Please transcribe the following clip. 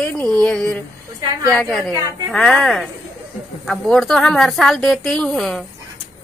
नहीं है फिर क्या करें। हाँ, अब वोट तो हम हर साल देते ही हैं।